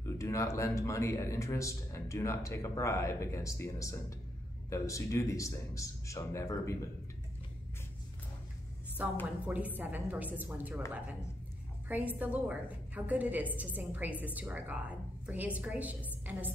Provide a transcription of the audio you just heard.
Who do not lend money at interest and do not take a bribe against the innocent. Those who do these things shall never be moved. Psalm 147, verses 1 through 11. Praise the Lord. How good it is to sing praises to our God, for he is gracious and